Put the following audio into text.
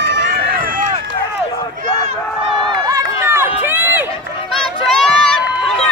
Let's go, T! Come on, Trev!